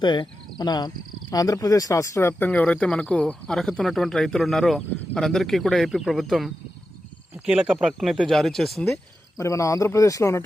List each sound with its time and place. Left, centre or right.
0.0 s speech: left
0.6 s speech: left
2.4 s speech: centre
7.4 s speech: centre
9.4 s speech: left